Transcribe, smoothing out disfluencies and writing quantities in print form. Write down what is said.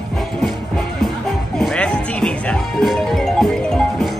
Where's the TVs at?